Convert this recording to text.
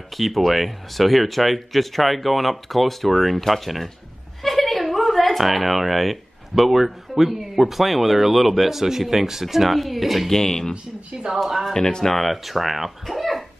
Keep away. So here, just try going up close to her and touching her. I didn't even move that time. I know, right? But we're playing with her a little bit, so she thinks it's not, it's a game. She's all on. And it's not a trap. Come here.